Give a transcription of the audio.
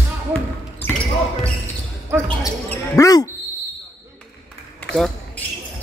Blue. Sir.